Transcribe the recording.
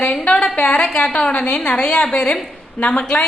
ரெண்டோட பேரை கேட்ட உடனே நிறையா பேர் நமக்கெல்லாம்.